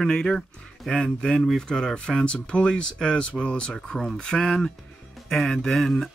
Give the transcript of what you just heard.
And then we've got our fans and pulleys, as well as our chrome fan. And then